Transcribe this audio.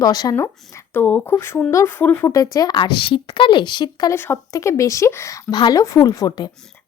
বসানো। তো খুব সুন্দর ফুল ফুটেছে। আর শীতকালে সবথেকে বেশি ভালো ফুল ফোটে।